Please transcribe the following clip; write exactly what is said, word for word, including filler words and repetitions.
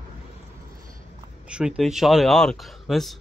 Și uite, aici are arc, vezi?